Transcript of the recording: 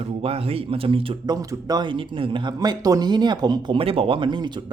รู้ว่าเฮ้ยมันจะมีจุดด้งจุดด้อยนิดนึงนะครับ ไม่ตัวนี้เนี่ยผมไม่ได้บอกว่ามันไม่มีจุด